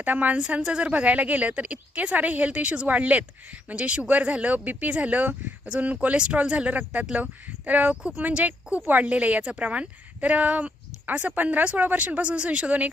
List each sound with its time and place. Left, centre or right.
0.0 s speech: right
0.3 s a woman's voice: right